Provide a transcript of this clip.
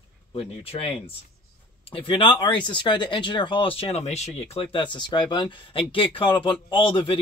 with new trains. If you're not already subscribed to Engineer Hall's channel, make sure you click that subscribe button and get caught up on all the videos.